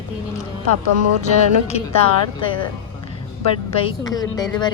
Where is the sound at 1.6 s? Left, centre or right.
Centre.